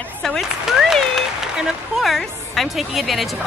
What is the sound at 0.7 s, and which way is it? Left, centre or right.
Applause, centre.